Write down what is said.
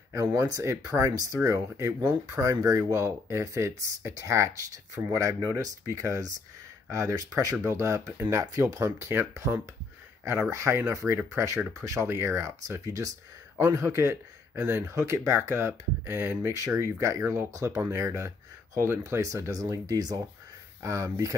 And once it primes through, it won't prime very well if it's attached, from what I've noticed, because there's pressure buildup and that fuel pump can't pump at a high enough rate of pressure to push all the air out. So if you just unhook it and then hook it back up and make sure you've got your little clip on there to hold it in place so it doesn't leak diesel, because